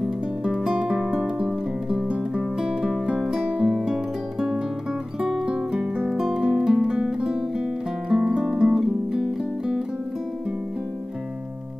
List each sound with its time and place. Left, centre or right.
0.0 s music: centre
2.6 s music: centre
3.5 s guitar: centre
5.2 s music: centre
6.0 s music: centre